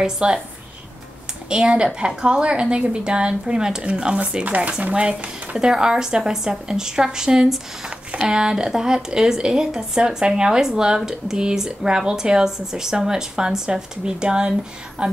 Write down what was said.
Bracelet and a pet collar, and they can be done pretty much in almost the exact same way, but there are step-by-step instructions, and that is it. That's so exciting. I always loved these Raveltales since there's so much fun stuff to be done.